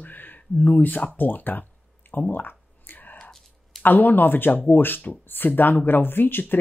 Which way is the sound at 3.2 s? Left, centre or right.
Centre.